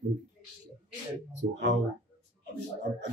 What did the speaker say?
So how, I mean,